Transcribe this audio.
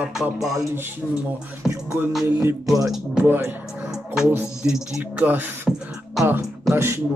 Pas parler chinois, tu connais les bye bye. Grosse dédicace à la chinoise.